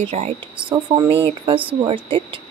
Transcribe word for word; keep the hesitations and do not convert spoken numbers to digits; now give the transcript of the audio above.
Ride. So for me it was worth it.